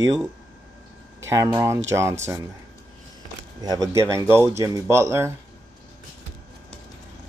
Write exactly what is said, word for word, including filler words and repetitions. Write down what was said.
Cameron Johnson. We have a give and go, Jimmy Butler.